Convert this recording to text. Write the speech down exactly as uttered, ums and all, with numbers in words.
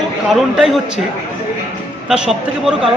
কারণটাই হচ্ছে, তার সব থেকে বড় কারণ।